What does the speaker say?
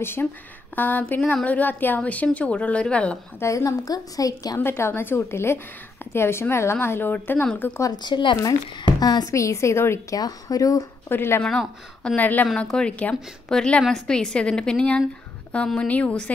പിന്നെ നമ്മളൊരു അത്യാവശ്യം ചൂടുള്ളൊരു വെള്ളം, അതായത് നമുക്ക് സഹിക്കാൻ പറ്റാവുന്ന ചൂട്ടിൽ അത്യാവശ്യം വെള്ളം, അതിലോട്ട് നമുക്ക് കുറച്ച് ലെമൺ സ്ക്വീസ് ചെയ്ത് ഒഴിക്കുക. ഒരു ലെമണോ ഒന്നര ലെമണോ ഒക്കെ ഒഴിക്കാം. അപ്പോൾ ഒരു ലെമൺ സ്ക്വീസ് ചെയ്തിട്ടുണ്ട്. പിന്നെ ഞാൻ മുന്നേ യൂസ്